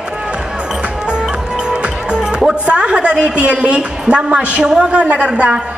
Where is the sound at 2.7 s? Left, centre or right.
Centre.